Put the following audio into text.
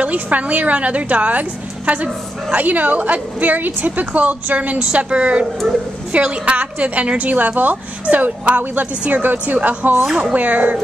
Really friendly around other dogs, has a very typical German Shepherd, fairly active energy level. So we'd love to see her go to a home where